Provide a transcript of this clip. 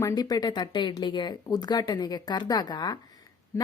ಮಂಡಿಪೇಟೆ ತಟ್ಟೆ ಇಡ್ಲಿಗೆ ಉದ್ಘಾಟನೆಗೆ ಕರೆದಾಗ.